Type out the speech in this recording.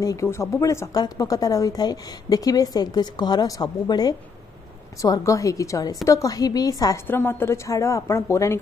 ନେଇକି ହଉ, ସବୁବେଳେ ସକାରାତ୍ମକତା ରହିଥାଏ। ଦେଖିବେ ସେ ଘର ସବୁବେଳେ ସ୍ୱର୍ଗ ହେଇକି ଚଳେ। ତ କହିବି, ଶାସ୍ତ୍ର ମତର ଛାଡ଼, ଆପଣ ପୌରାଣିକ।